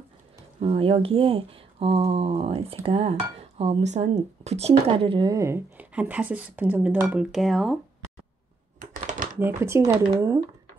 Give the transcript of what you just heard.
여기에 제가 우선 부침가루를 한 5스푼 정도 넣어 볼게요. 네, 부침가루.